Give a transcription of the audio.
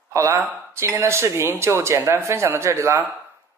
好啦，今天的视频就简单分享到这里啦。